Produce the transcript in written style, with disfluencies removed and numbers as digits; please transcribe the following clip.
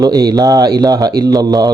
এই লা ইলাহা ইল্লাল্লাহ।